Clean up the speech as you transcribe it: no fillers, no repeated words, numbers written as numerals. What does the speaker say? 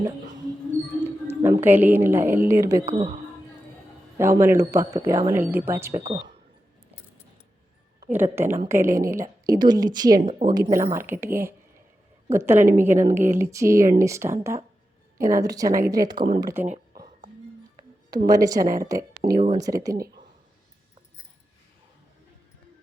ನಮ್ಮ ಕೈಲಿ ಏನಿಲ್ಲ, ಎಲ್ಲಿರಬೇಕು, ಯಾವ ಮನೇಲಿ ಉಪ್ಪು ಹಾಕಬೇಕು, ಯಾವ ಮನೇಲಿ ದೀಪ ಹಚ್ಚಬೇಕು ಇರುತ್ತೆ, ನಮ್ಮ ಕೈಲಿ ಏನಿಲ್ಲ. ಇದು ಲಿಚಿ ಹಣ್ಣು. ಹೋಗಿದ್ನಲ್ಲ ಮಾರ್ಕೆಟ್ಗೆ, ಗೊತ್ತಲ್ಲ ನಿಮಗೆ ನನಗೆ ಲಿಚಿ ಹಣ್ಣು ಇಷ್ಟ ಅಂತ. ಏನಾದರೂ ಚೆನ್ನಾಗಿದ್ದರೆ ಎತ್ಕೊಂಬಂದ್ಬಿಡ್ತೀನಿ, ತುಂಬಾ ಚೆನ್ನಾಗಿರುತ್ತೆ. ನೀವು ಒಂದ್ಸರಿ ತಿನ್ನಿ.